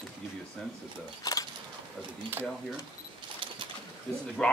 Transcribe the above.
Just to give you a sense of the detail here. This is the